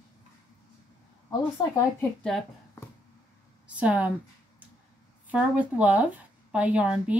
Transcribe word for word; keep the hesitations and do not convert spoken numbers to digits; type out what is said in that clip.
It looks like I picked up some Fur with Love by Yarn Bee.